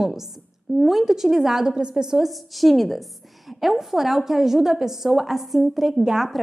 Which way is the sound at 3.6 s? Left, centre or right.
Centre.